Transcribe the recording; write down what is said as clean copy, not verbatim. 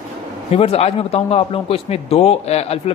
Viewers, आज मैं बताऊंगा आप लोगों को इसमें दो अल्फा।